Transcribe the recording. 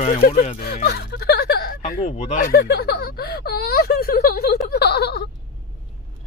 영어로 해야 돼. 한국어 못 알아듣는다고. 어, 무서워.